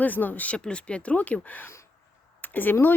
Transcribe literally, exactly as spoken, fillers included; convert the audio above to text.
Приблизно ще плюс п'ять років зі мною.